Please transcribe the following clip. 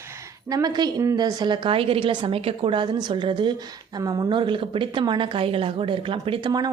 நமக்கு இந்த சில காய்கறிகளை சமைக்கக்கூடாதுன்னு சொல்கிறது நம்ம முன்னோர்களுக்கு பிடித்தமான காய்களாக கூட இருக்கலாம். பிடித்தமான.